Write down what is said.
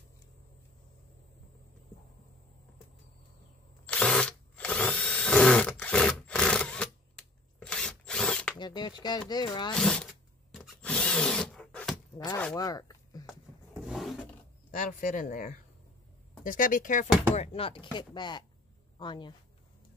You gotta do what you gotta do, right? That'll work. That'll fit in there. Just gotta be careful for it not to kick back on you.